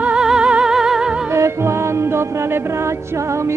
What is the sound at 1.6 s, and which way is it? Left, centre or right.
Music, right.